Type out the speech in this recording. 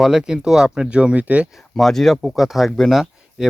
ফলে কিন্তু আপনার জমিতে মাজিরা পোকা থাকবে না।